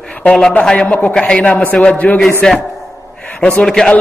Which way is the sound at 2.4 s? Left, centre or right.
Centre.